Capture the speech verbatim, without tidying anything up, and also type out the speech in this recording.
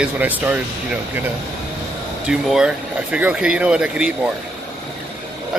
When I started, you know, gonna do more, I figured, okay, you know what, I could eat more. I